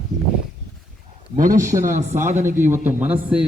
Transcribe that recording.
ಮನುಷ್ಯನ ಸಾಧನೆಗೆ ಇವತ್ತು ಮನಸ್ಸೇ.